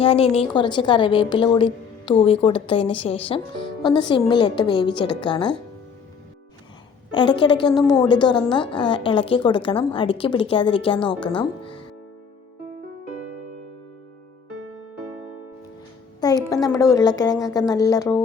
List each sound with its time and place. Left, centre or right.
0.0 s a woman's voice: left
7.1 s a woman's voice: centre
16.2 s a woman's voice: centre